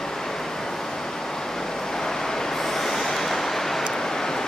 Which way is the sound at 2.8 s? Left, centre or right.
Centre.